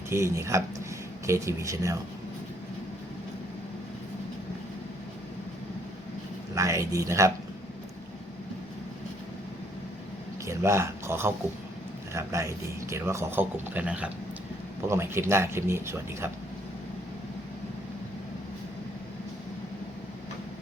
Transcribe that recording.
ที่นี่ครับ KTV Channel Line ID นะครับ เขียนว่าขอเข้ากลุ่มนะครับ Line ID เขียนว่าขอเข้ากลุ่มกันนะครับ พบกันใหม่คลิปหน้าคลิปนี้สวัสดีครับ